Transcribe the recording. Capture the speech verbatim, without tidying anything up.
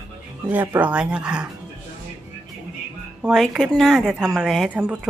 เรียบร้อยนะคะ ไว้คลิปหน้าจะทำอะไรให้ท่านผู้ช